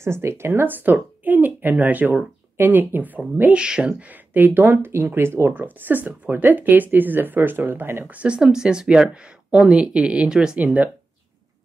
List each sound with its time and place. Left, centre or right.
0.0 s speech: right; by 3.9 s centre
4.1 s speech: right